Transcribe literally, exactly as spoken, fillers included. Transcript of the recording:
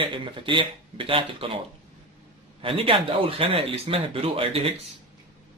المفاتيح بتاعه القنوات. هنيجي عند أول خانه اللي اسمها Pro I D hex.